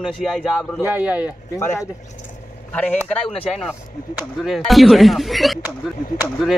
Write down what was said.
ꯎꯅꯁꯤ ꯍꯥꯏ ꯌꯥꯕ꯭ꯔꯣ? ꯌꯥꯏ, ꯌꯥꯏ, ꯌꯥꯏ꯫ ꯀꯩꯝ ꯀꯥꯏꯗꯦ꯫ ꯐꯔꯦ, ꯍꯌꯦꯡ ꯀꯗꯥꯏ ꯎꯅꯁꯤ ꯍꯥꯏꯅꯣ? ꯅꯨꯄꯤ ꯇꯝꯗꯣꯔꯦ꯫ ꯅꯨꯄꯤ ꯇꯝꯗꯣꯔꯦ, ꯅꯨꯄꯤ ꯇꯝꯗꯣꯔꯦ꯫